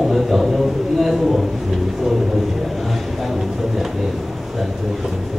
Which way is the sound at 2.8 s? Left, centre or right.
Centre.